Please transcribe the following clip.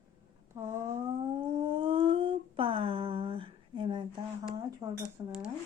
Hoppa. Eymen Taha çorbasını.